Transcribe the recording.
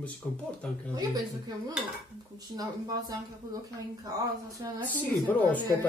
Si comporta anche la gente. Ma io penso che uno cucina in base anche a quello che ha in casa, cioè non è che devi Sì, però ho sempre avere.